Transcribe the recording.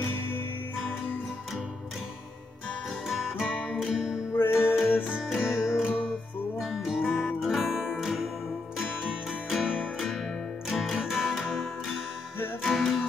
Hungry still for more. Heaven.